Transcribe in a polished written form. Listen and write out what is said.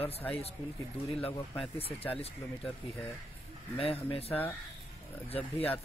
Girls high school की दूरी लगभग 35 से 40 किलोमीटर की है। मैं हमेशा जब भी आता।